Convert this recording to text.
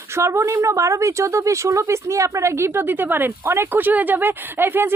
সর্বনিম্ন 12 piece, 14 piece, 16 piece নিয়ে আপনারা গিফটও দিতে পারেন, অনেক খুশি হয়ে যাবে এই ফেন্সি।